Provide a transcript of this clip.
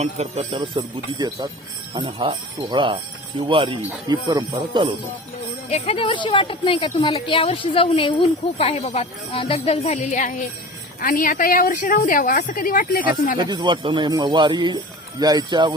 करतात, त्याला सद्बुद्धी देतात आणि हा सोहळा, ही वारी, ही परंपरा चालवतात. एखाद्या वर्षी वाटत नाही का तुम्हाला की यावर्षी जाऊ नये, ऊन खूप आहे बाबा, दगदग झालेली आहे आणि आता या वर्षी राहू द्यावं, असं कधी वाटलंय का तुम्हाला? असं कधीच वाटलं नाही. मग वारी यायच्या.